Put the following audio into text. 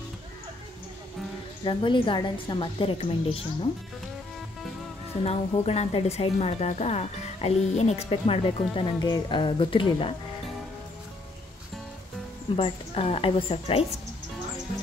Rangoli gardens ನಮ್ಮ ಅತ್ತೆ ರೆಕಮೆಂಡೇಷನ್ನು. So ನಾವು ಹೋಗೋಣ ಅಂತ ಡಿಸೈಡ್ ಮಾಡಿದಾಗ ಅಲ್ಲಿ ಏನು ಎಕ್ಸ್ಪೆಕ್ಟ್ ಮಾಡಬೇಕು ಅಂತ ನನಗೆ ಗೊತ್ತಿರಲಿಲ್ಲ. But I was surprised.